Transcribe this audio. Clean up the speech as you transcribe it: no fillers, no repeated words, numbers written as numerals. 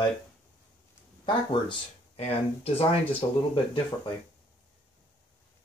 Backwards and designed just a little bit differently.